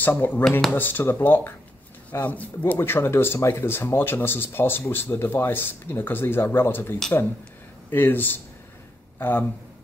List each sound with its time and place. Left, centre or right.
0.0 s speech: left
0.4 s speech: centre
0.7 s speech: left